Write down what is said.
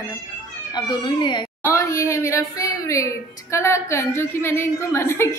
अब दोनों ही ले आए। और ये है मेरा फेवरेट कलाकंद, जो कि मैंने इनको मना।